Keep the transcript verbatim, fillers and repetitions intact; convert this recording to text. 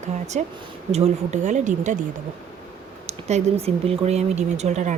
আছে, ঝোল ফুটে গেলে ডিমটা দিয়ে দেবো। তো একদম সিম্পল করেই আমি ডিমের ঝোলটা।